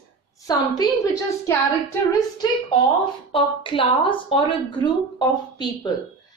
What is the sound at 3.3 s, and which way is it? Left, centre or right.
A woman's voice, left.